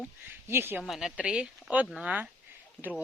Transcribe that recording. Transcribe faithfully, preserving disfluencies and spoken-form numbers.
Їх є в мене три. Одна, друга.